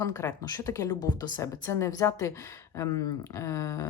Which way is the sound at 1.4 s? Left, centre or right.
Left.